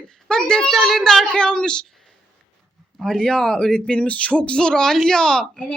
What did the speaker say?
Bak defterlerini de arkaya almış. Alya öğretmenimiz çok zor Alya. Evet.